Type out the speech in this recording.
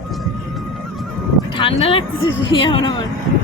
ঠান্ডা লাগতেছে এখন আমার।